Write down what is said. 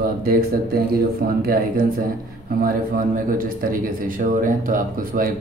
तो आप देख सकते हैं कि जो फ़ोन के आइकन्स हैं हमारे फ़ोन में कुछ इस तरीके से शो हो रहे हैं। तो आपको स्वाइप